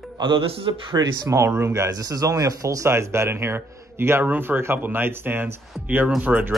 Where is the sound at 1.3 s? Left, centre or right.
Right.